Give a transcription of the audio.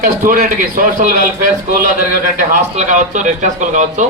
Student కి social welfare స్కూల్లో జరిగేటువంటి హాస్టల్ కావచ్చు, రెసిడెన్షియల్ స్కూల్ కావచ్చు.